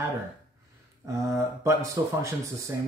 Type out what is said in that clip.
Pattern. Button still functions the same.